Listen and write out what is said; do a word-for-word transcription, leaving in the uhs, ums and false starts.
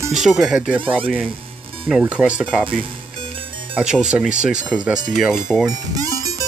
You still could head there probably and, you know, request a copy. I chose seventy-six 'cause that's the year I was born.